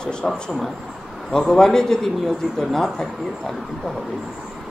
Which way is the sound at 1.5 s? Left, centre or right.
Centre.